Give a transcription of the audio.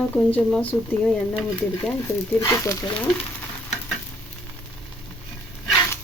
கொஞ்சமாக சுற்றியும் எண்ணெய் ஊற்றிருக்கேன். இப்போ திருப்பி போட்டுடலாம்.